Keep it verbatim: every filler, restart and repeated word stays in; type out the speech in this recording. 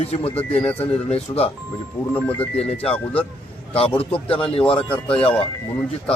मदत देण्याचा निर्णय सुद्धा, म्हणजे पूर्ण मदत देण्याच्या अगोदर ताबडतोब त्यांना निवारा करता यावा म्हणून जी.